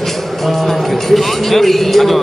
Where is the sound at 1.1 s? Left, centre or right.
Centre.